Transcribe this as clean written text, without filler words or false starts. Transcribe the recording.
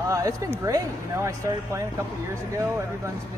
It's been great. You know, I started playing a couple years ago. Everyone's been